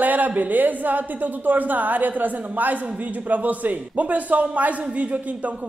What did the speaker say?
Galera, beleza? Teteu Tutors na área, trazendo mais um vídeo pra vocês. Bom pessoal, mais um vídeo aqui então com